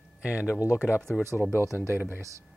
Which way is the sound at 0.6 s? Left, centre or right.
Left.